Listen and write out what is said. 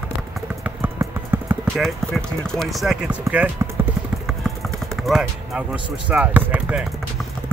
Okay, 15 to 20 seconds, okay? All right, now we're gonna switch sides, same thing.